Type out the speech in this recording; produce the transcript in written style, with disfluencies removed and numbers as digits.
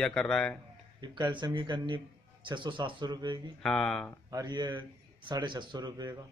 कर रहा है। ये कैल्शियम की करनी 600-700 रुपए की। हाँ। और ये 650 रुपये का।